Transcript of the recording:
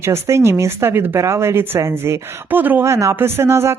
Частині міста відбирали ліцензії. По-друге, написи на